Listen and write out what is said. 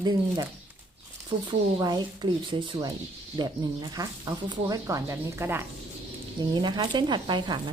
ดึงแบบ ฟูๆไว้กลีบสวยๆอีกแบบหนึ่งนะคะ เอาฟูๆไว้ก่อนแบบนี้ก็ได้ อย่างนี้นะคะ เส้นถัดไปค่ะมา